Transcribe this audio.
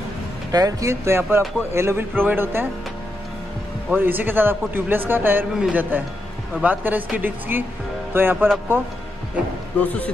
Tyre की तो यहाँ पर आपको alloy wheel provide होते हैं और इसी के साथ आपको ट्यूबलेस का टायर भी मिल जाता है। और बात करें इसकी डिस्क की तो यहाँ पर आपको एक 200।